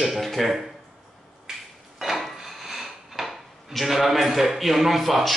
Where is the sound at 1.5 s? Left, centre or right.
Centre.